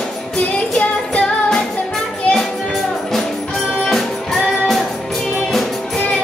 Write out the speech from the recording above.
Dig your soul with some rock and roll. R-O-C.